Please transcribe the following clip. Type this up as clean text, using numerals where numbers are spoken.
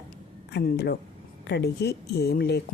అందులో కడిగి ఏం లేకుండా.